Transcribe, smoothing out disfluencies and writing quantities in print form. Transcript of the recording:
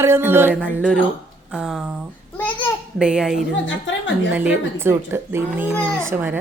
എന്താ പറയുക, നല്ലൊരു ഡേ ആയിരുന്നു ഇന്നലെ ഉച്ച തൊട്ട് ഇന്ന് ഈ നിമിഷം വരെ.